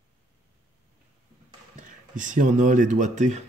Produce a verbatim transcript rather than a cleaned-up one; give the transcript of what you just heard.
Ici, on a les doigtés.